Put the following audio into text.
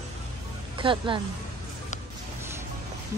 Kirtland.